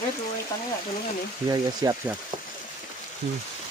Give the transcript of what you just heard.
Itu tanahnya tulungan nih. Iya, siap, siap.